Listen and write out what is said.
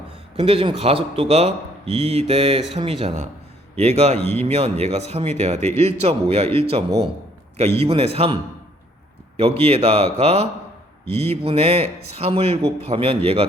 근데 지금 가속도가 2대 3이잖아. 얘가 2면 얘가 3이 돼야 돼. 1.5야, 1.5. 그러니까 2분의 3. 여기에다가 2분의 3을 곱하면 얘가.